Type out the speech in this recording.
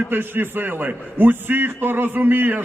Політичні сили, усі, хто розуміє.